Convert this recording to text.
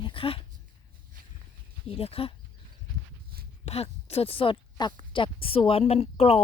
นะคะ นี่นะคะ ผักสดๆ ตักจากสวนมันกรอบ